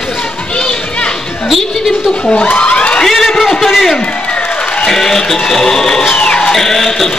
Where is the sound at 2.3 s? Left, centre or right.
Left.